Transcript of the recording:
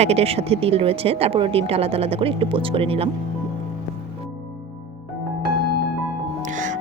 প্যাকেটের সাথে তিল রয়েছে, তারপর ডিমটা আলাদা আলাদা করে একটু পোচ করে নিলাম।